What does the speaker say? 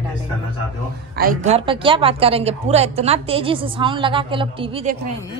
डालेंगे। करना चाहते हो। आई घर पर क्या बात करेंगे, पूरा इतना तेजी से साउंड लगा के लोग टीवी देख रहे हैं।